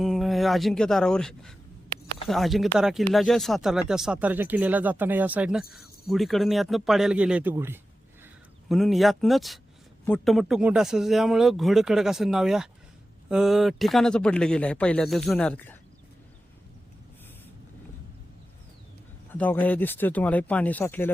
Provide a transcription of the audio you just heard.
अजिंक्यतारावर, अजिंक्यतारा किल्ला जो आहे सातारला, त्या साताराच्या किल्ल्याला जाताना या साईडनं गुढीकडून यातनं पडायला गेले ते घोडी, म्हणून यातनंच मोठं मोठं गुंड असं, यामुळं घोडखडक असं नाव या ठिकाणाचं पडलं गेलं आहे पहिल्यातलं जुन्यातलं. आता हे दिसतोय तुम्हाला, हे पाणी साठलेलं.